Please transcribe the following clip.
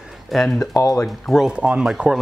And all the growth on my Cortland.